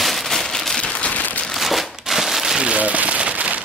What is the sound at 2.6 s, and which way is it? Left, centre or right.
Rain on surface, right.